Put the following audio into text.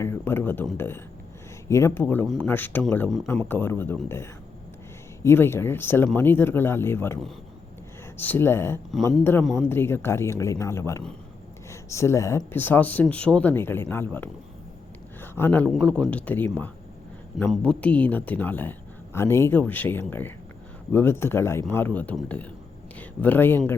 வருவதுண்டு. இழப்புகளும் நஷ்டங்களும் நமக்கு வருவதுண்டு. இவைகள் சில மனிதர்களாலே வரும், சில மந்திர மாந்திரீக காரியங்களினால் வரும், சில பிசாசின் சோதனைகளினால் வரும். ஆனால் உங்களுக்கு ஒன்று தெரியுமா? நம் புத்தியீனத்தினால அநேக விஷயங்கள் விபத்துகளாய் மாறுவதுண்டு, விரயங்கள்.